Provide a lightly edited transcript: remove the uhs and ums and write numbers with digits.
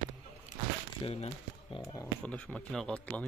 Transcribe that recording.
Şöyle. Oo, arkadaş makine katlanıyor.